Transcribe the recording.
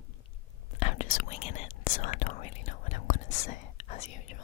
I'm just winging it, so I don't really know what I'm gonna say, as usual.